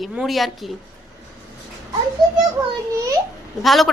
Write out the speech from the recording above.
মুড়ি আর কি? ভালো করে।